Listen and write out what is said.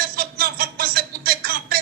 Sot nan vant mwen se pou te kanpe.